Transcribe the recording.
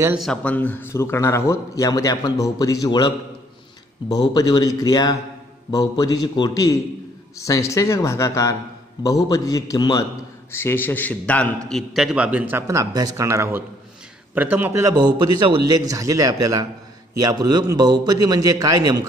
आपण सुरू करणार आहोत. यामध्ये आपण बहुपदीची ओळख, बहुपदीवरील क्रिया, बहुपदीची कोटी, संश्लेषक भागाकार, बहुपदीची किंमत, शेष सिद्धांत इत्यादी बाबींचा आपण अभ्यास करणार आहोत. प्रथम आपल्याला बहुपदीचा उल्लेख झालेला आहे आपल्याला यापूर्वी, पण बहुपदी म्हणजे काय नेमकं?